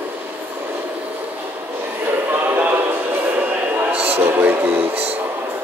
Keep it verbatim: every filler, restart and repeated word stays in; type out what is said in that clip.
Subway Geeks.